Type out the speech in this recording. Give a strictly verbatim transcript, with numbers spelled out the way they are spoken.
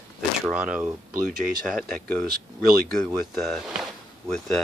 The Toronto Blue Jays hat that goes really good with uh, with uh,